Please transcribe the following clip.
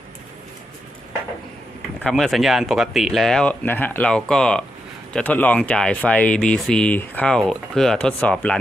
นะครับเมื่อสัญญาณปกติแล้วนะฮะเราก็ จะทดลองจ่ายไฟ DC เข้าเพื่อทดสอบรัน